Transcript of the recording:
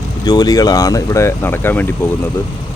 ജോലികളാണ് ഇവിടെ നടക്കാൻ വേണ്ടി പോകുന്നത്.